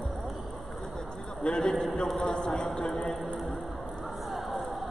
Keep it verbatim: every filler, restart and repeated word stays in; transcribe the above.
웰빙 김종선, 장영철님.